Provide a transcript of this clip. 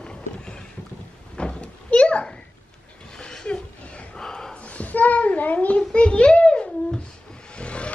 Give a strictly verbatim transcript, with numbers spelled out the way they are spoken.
Look. So many balloons.